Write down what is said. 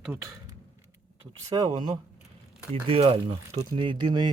Тут все воно ідеально. Тут ні єдиної.